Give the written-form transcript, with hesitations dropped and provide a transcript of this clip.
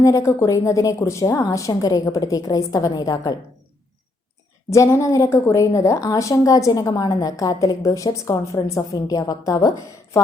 നിരക്ക് കുറയുന്നതിനെക്കുറിച്ച് ആശങ്ക രേഖപ്പെടുത്തി ക്രൈസ്തവ നേതാക്കൾ. ജനനനിരക്ക് കുറയുന്നത് ആശങ്കാജനകമാണെന്ന് Catholic Bishops Conference of India വക്താവ്.